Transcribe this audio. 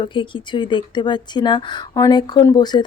চোখে কিছুই দেখতে পাচ্ছি না। অনেকক্ষণ বসে।